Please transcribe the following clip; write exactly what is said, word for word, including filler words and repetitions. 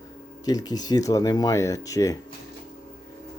Тільки світла немає, чи.